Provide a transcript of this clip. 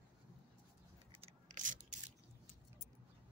(no speech)